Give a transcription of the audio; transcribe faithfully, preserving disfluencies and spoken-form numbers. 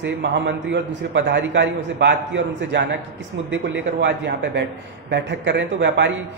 से, महामंत्री और दूसरे पदाधिकारियों से बात की और उनसे जाना कि किस मुद्दे को लेकर वो आज यहाँ पे बैठ बैठक कर रहे हैं। तो व्यापारी।